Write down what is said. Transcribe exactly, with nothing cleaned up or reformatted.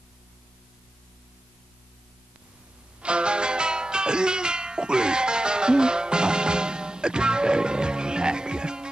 (no speech)